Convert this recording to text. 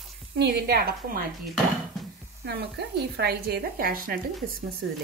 ഇനി ഇതിന്റെ അടപ്പ് മാറ്റിയിട്ട് നമുക്ക് ഈ ഫ്രൈ ചെയ്ത കാഷ്നട്ടും കിസ്മിസും ഇതിലേക്ക്.